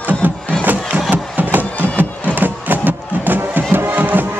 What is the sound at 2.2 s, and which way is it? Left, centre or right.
Music, right.